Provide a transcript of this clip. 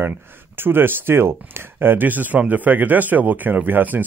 To the steel. This is from the Fagradalsfjall volcano. We have seen